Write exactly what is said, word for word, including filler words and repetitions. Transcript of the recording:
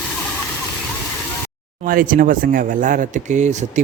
இந்த மாதிரி சின்ன பசங்க விளாட்றதுக்கு சுற்றி.